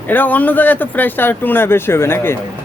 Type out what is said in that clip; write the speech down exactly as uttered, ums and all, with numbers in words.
এটা অন্য জায়গায় তো প্রাইসটা আর একটু মনে হয় বেশি হবে নাকি? হ্যাঁ ভাই।